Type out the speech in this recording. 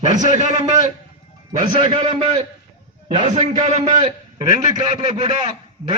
వర్షాకాలం bye, యాసంకాలం bye, రెండు క్రాప్లకు కూడా.